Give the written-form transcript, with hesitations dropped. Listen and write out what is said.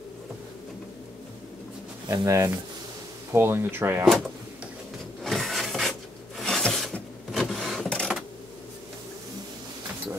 And then pulling the tray out.